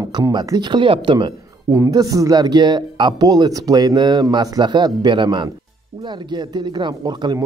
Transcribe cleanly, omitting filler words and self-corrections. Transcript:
Qimmatlik qilyaptimi? Unda sizlarga Apollo Play'ni maslahat beraman. Ularga Telegram orqali.